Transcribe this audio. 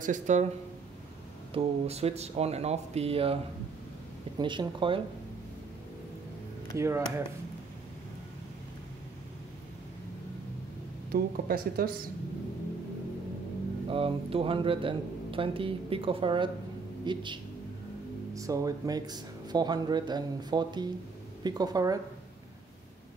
Resistor to switch on and off the ignition coil. Here I have two capacitors, 220 picofarad each, so it makes 440 picofarad.